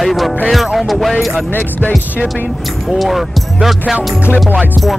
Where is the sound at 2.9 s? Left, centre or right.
Centre.